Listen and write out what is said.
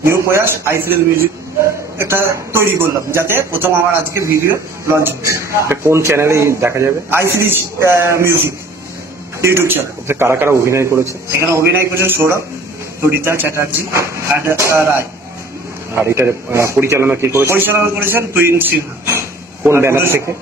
New প্রয়াস আইসিরিজ music একটা তৈরি করলাম, যাতে প্রথম আমার আজকে ভিডিও লঞ্চ হবে। এটা কোন চ্যানেলে দেখা যাবে? আইসিরিজ music YouTube channel. ওতে কারা কারা অভিনয় করেছে? এখানে অভিনয় করেছেন সৌরভ, তরিতা চ্যাটার্জি অ্যান্ড রায়। আর এটার পরিচালনা কে করেছে? পরিচালনা করেছেন তুহিন সিনহা। কোন ব্যানার থেকে?